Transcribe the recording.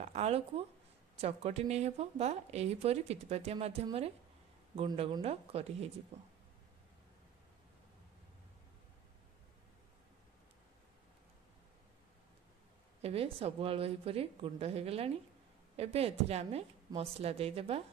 ଆଳୁକୁ ଚକଟି ନେଇହେବ ବା ଏହିପରି ପିତିପାତିଆ ମାଧ୍ୟମରେ ଗୁଣ୍ଡ ଗୁଣ୍ଡ କରି ହେଇଯିବ। ଏବେ ସବୁ ଆଳୁ ଏହିପରି ଗୁଣ୍ଡ ହେଇଗଲାଣି। ଏବେ ଏଥିରେ ଆମେ ମସଲା ଦେଇଦେବା।